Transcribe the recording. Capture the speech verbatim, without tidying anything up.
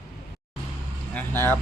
นะครับ